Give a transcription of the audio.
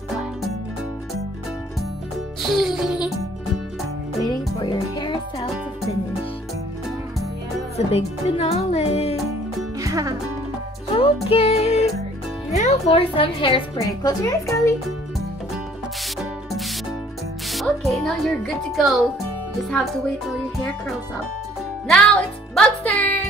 Waiting for your hairstyle to finish. It's a big finale. Okay. Now for some hairspray. Close your eyes, Kelly. Okay, now you're good to go. You just have to wait till your hair curls up. Now it's Bug's turn.